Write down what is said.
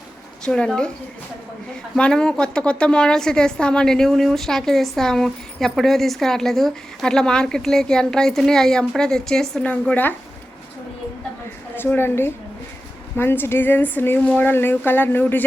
చూడండి. చూపిస్తాను కొంచెం. మనము కొత్త కొత్త మోడల్స్ తెస్తామండి. New new stock తెస్తాము, ఎప్పుడో తీసుకురావట్లేదు. అట్లా మార్కెట్లోకి ఎంటర్ అవుతున్నాయి, అవి ఎంపడే తెచ్చేస్తున్నాం కూడా. చూడండి, ఎంత మంచి కలెక్షన్. చూడండి, మంచి designs, new model, new colour, new design.